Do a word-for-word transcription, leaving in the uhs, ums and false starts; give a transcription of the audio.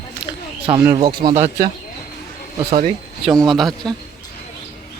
সামনের বক্স বাঁধা হচ্ছে, ও সরি, চোঙ বাঁধা হচ্ছে।